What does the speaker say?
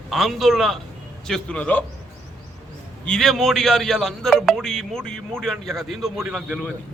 ఆందోళన చేస్తున్నారో, ఇదే మోడీ గారు ఇవాళ అందరూ మోడీ మోడీ మోడీ అంటే అదేందో మోడీ నాకు తెలియదు.